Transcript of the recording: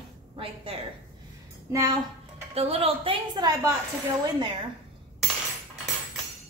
Right there. Now, the little things that I bought to go in there,